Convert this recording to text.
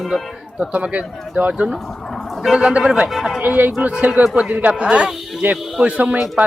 সুন্দর তথ্য আমাকে দেওয়ার জন্য। আচ্ছা, জানতে পারি ভাই, আচ্ছা এইগুলো সেল করে প্রতিদিন আপনাদের যে পরিশ্রমিক?